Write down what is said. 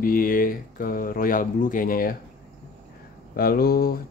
Lebih ke royal blue kayaknya ya. Lalu